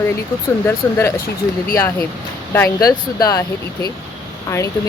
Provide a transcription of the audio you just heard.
खूप सुंदर सुंदर अशी ज्वेलरी आहे. बँगल्ससुद्धा आहेत इथे आणि तुम्ही.